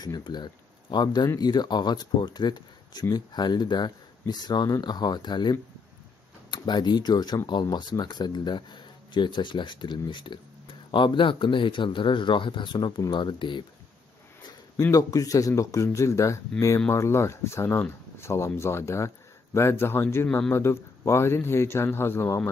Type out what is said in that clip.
Düşünüblər. Abidənin iri ağac portret kimi həlli də misranın əhatəli bədii görkəm alması məqsədilə gerçəkləşdirilmişdir. Abidə haqqında heykəltaraş Rahib Həsənov bunları deyib. 1989-cu ildə memarlar Sənan Salamzadə və Cahangir Məmmədov Vahidin heykəlini hazırlamağı.